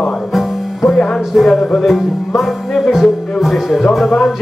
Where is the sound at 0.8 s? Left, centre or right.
Left.